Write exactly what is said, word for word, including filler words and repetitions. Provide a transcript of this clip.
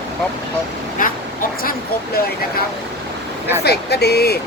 ครบครบ นะ option ครบเลยนะครับเอฟเฟกต์ก็ดี